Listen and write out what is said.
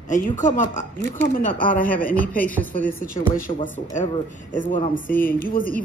And you coming up out of having any patience for this situation whatsoever is what I'm seeing. You was even